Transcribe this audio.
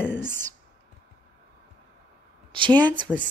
Chance was